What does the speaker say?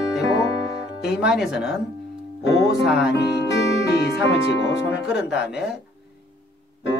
되고 A minor에서는 5, 3, 2, 1, 2, 3을 치고 손을 끌은 다음에 5,